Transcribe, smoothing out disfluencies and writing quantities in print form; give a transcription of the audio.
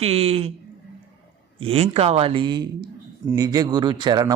ఏం కావాలి? నిజ గురు చరణ.